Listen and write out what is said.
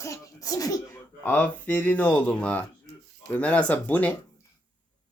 Aferin oğluma. Ömer Asaf, bu ne?